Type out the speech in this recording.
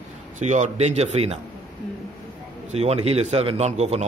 So you're danger free now. So you want to heal yourself and not go for no.